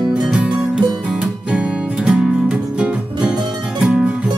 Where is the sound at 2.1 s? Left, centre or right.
Centre.